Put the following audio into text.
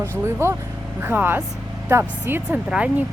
Можливо, газ та всі центральні.